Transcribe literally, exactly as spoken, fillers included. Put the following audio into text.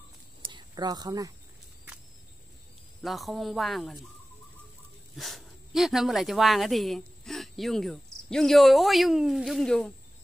รอเขานะ รอเขาว่างๆก่อน แล้วเมื่อไหร่จะว่างอะที ยุ่งอยู่ ยุ่งอยู่ โอ้ยยุ่งยุ่งอยู่